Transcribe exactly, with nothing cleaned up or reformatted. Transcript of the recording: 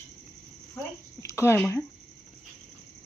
होय. काय मग?